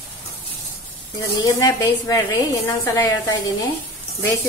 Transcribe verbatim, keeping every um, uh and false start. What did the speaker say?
ಇದು ನೀರನ್ನೇ ಬೇಯಿಸ್ಬೇಡ್ರಿ, ಇನ್ನೊಂದ್ಸಲ ಹೇಳ್ತಾ ಇದ್ದೀನಿ. ಬೇಯಿಸಿ.